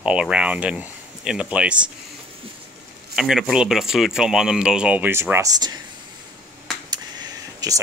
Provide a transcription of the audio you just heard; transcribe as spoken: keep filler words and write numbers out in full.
all around and in the place. I'm gonna put a little bit of fluid film on them. Those always rust. Just